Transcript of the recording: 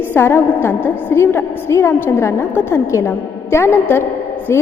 सारा वृत्तांत श्रीरामचंद्रांना कथन केला. त्यानंतर श्री.